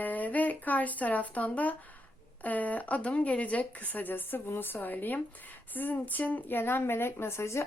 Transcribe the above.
Ve karşı taraftan da adım gelecek, kısacası bunu söyleyeyim. Sizin için gelen melek mesajı.